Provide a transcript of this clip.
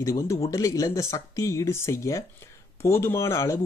இது வந்து உடலை இழந்த சக்தியை ஈடு செய்ய போதுமான அளவு.